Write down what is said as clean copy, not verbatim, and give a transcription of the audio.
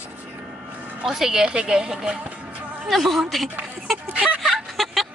O, sige, sige, sige. Namote.